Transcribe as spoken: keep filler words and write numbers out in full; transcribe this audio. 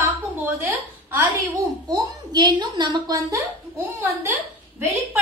பார்க்கும்போது அறிவும் உம் என்னும் நமக்கு வந்து உம் வந்து வெளிப்ப.